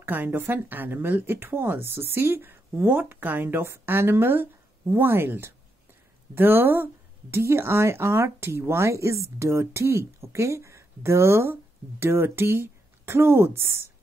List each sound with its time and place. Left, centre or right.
0.0 s speech: right